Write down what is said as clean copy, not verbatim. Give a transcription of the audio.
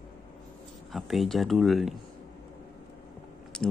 HP jadul.